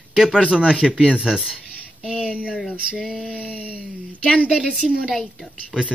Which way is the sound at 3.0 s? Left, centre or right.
Centre.